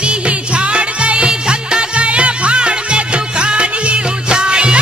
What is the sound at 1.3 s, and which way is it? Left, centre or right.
Music, right.